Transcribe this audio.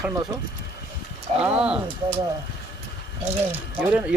삶아서? 아, 까가.